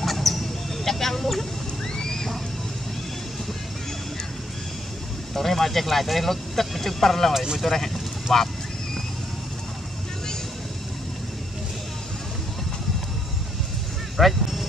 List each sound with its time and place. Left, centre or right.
0.0 s a sound: centre
2.0 s slosh: centre
5.3 s speech: centre
14.1 s vehicle: centre